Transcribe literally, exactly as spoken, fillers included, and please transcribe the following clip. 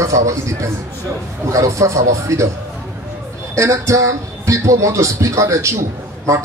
For our independence. We got to fight for our freedom. Anytime people want to speak out the truth, my